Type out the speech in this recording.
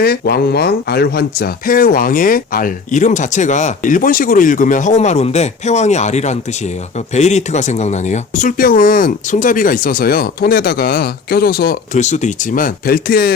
왕왕 알 환자, 패왕의 알. 이름 자체가 일본식으로 읽으면 하오마루인데 패왕의 알이라는 뜻이에요. 베이리트가 생각나네요. 술병은 손잡이가 있어서요, 손에다가 껴줘서 들 수도 있지만 벨트에